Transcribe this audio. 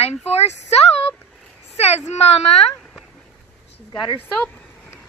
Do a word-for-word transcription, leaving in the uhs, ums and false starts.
Time for soap, says Mama. She's got her soap.